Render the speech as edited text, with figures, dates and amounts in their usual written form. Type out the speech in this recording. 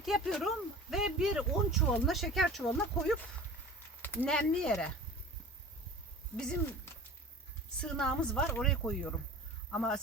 Yapıyorum ve bir un çuvalına, şeker çuvalına koyup nemli yere. Bizim sığınağımız var, oraya koyuyorum. Ama